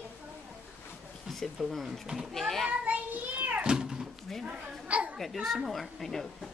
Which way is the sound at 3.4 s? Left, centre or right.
Right.